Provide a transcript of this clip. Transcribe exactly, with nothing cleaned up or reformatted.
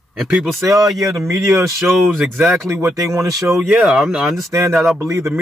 And people say, oh, yeah, the media shows exactly what they want to show. Yeah, I understand that. I believe the media.